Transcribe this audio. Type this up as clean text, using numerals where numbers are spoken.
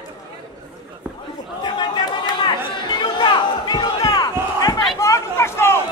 Jdeme, jdeme, jdeme! Minuta, minuta! Jdeme, pojď, ukaž to!